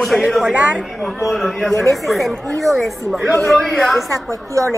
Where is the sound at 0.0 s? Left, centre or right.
Centre.